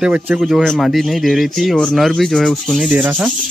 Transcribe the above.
बच्चे को जो है मादी नहीं दे रही थी और नर भी जो है उसको नहीं दे रहा था।